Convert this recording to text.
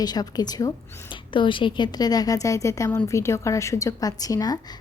সব কিছু। তো সেই ক্ষেত্রে দেখা যায় যে তেমন ভিডিও করার সুযোগ পাচ্ছি না।